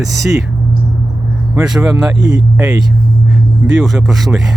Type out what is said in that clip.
C. Ми живемо на E, A. B вже пройшли.